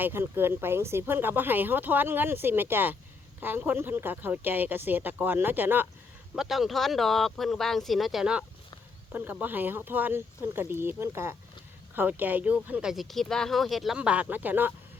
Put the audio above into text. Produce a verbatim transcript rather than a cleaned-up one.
คันเกินไปจังซี่เพิ่นก็บ่ให้เฮาทอนเงินสิแม่จ้ะทางคนเพิ่นก็เข้าใจเกษตรกรเนาะจ้ะเนาะบ่ต้องทอนดอกเพิ่นก็ว่าจั่งซี้เนาะจ้ะเนาะ เพิ่นก็บ่ให้เฮาทอนเพิ่นก็ดีเพิ่นก็ เข้าใจอยู่เพิ่นก็สิคิดว่าเฮาเฮ็ดลำบากเนาะจ้ะเนาะ